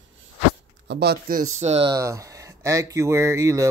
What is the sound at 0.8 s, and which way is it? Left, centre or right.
Speech, right.